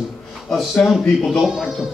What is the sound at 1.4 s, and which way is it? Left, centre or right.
Speech, centre.